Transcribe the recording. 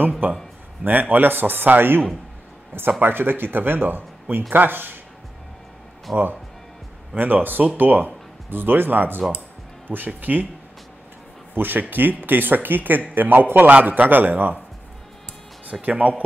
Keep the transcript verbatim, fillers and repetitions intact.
Tampa, né? Olha só, saiu essa parte daqui, tá vendo, ó? O encaixe, ó. Tá vendo, ó? Soltou, ó, dos dois lados, ó. Puxa aqui, puxa aqui, porque isso aqui que é, é mal colado, tá, galera? Ó. Isso aqui é mal